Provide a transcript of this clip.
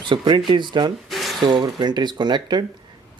So print is done. So our printer is connected.